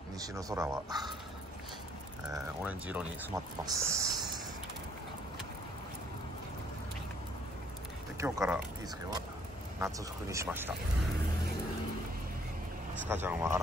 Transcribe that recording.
西の空は、オレンジ色に染まってます。で、今日からピースケは夏服にしました。スカジャンは洗